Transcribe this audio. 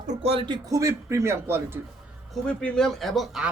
Quality খুবই premium quality, খুবই premium এবং।